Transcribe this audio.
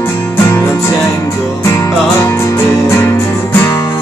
I'm tangled up in you.